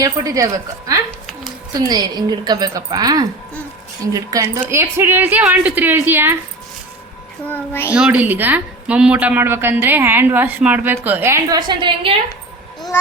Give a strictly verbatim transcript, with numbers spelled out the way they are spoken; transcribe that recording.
ಹೇಳ್ಕೊಟ್ಟಿದ್ದೆ ಹೇಳ್ಬೇಕು. ಆ, ಸುಮ್ಮನೆ ಹಿಂಗೆ ಹಿಡ್ಕೋಬೇಕಪ್ಪ. ಹಿಂಗೆ ಹಿಡ್ಕೊಂಡು A B C D ಹೇಳ್ತೀಯಾ, one to three ಹೇಳ್ತೀಯಾ? ನೋಡಿ, ಇಲ್ಲಿಗ ಮಮ್ಮ ಊಟ ಮಾಡ್ಬೇಕಂದ್ರೆ ಹ್ಯಾಂಡ್ ವಾಶ್ ಮಾಡಬೇಕು. ಹ್ಯಾಂಡ್ ವಾಶ್ ಅಂದ್ರೆ ಹೆಂಗೆ ಹೇಳು?